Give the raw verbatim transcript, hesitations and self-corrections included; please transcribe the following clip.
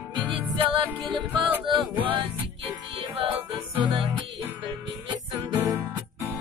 Милициялар келіп қалды, уазикке тиіп алды, содан кейін білмеймін есімді.